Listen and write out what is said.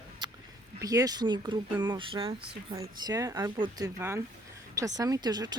Bieżnik gruby może, słuchajcie, albo dywan. Czasami te rzeczy